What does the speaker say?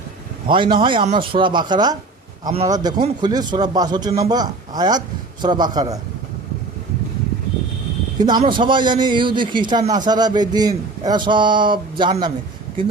হয় না হয় আমরা সূরা বাকারা, আপনারা দেখুন খুলে সূরা 62 নম্বর আয়াত সূরা বাকারা। কিন্তু আমরা সবাই জানি ইহুদি, খ্রিস্টান, নাসারা, বেদিন এরা সব জাহান্নামে। কিন্তু